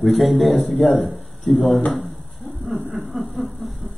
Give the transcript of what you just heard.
We can't dance together. Keep going.